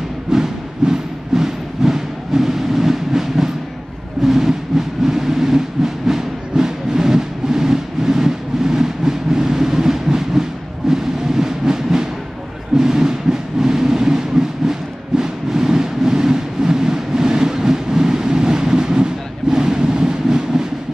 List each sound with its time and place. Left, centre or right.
0.3 s music: centre
4.2 s vehicle: centre
6.0 s music: centre
10.9 s a sound: centre